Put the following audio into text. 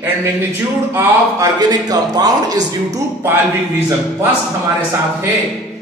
And magnitude of organic compound is due to following reason. First हमारे साथ है।